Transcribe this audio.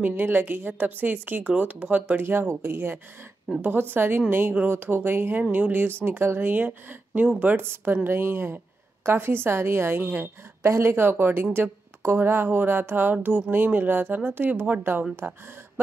मिलने लगी है तब से इसकी ग्रोथ बहुत बढ़िया हो गई है। बहुत सारी नई ग्रोथ हो गई है, न्यू लीव्स निकल रही हैं, न्यू बड्स बन रही हैं, काफ़ी सारी आई हैं। पहले का अकॉर्डिंग जब कोहरा हो रहा था और धूप नहीं मिल रहा था ना, तो ये बहुत डाउन था।